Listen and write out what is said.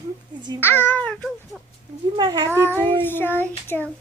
You my happy boy.